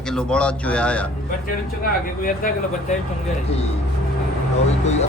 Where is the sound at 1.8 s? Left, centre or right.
Left.